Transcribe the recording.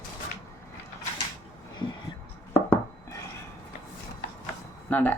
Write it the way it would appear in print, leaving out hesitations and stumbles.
നട.